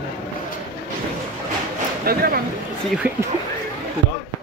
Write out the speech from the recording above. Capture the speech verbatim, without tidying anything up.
¿Estás grabando? Sí, güey.